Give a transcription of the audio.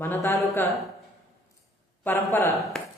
మన తాలూకా పరంపర.